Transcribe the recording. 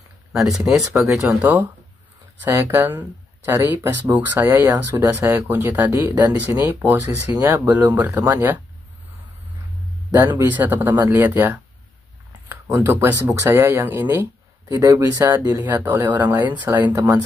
Nah, di sini sebagai contoh saya akan cari Facebook saya yang sudah saya kunci tadi, dan di sini posisinya belum berteman ya. Dan bisa teman-teman lihat ya, untuk Facebook saya yang ini tidak bisa dilihat oleh orang lain selain teman.